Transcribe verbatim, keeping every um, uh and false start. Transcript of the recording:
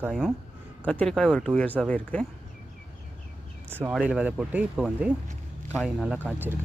காயும் கத்திரிக்காய் ஒரு டூ இயர்ஸாகவே இருக்குது. ஸோ ஆடியில் விதை போட்டு இப்போ வந்து காய் நல்லா காய்ச்சிருக்கு.